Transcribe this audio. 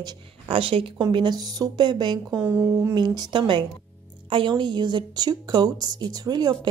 Achei que combina super bem com o Mint também. I only used two coats. It's really opaque.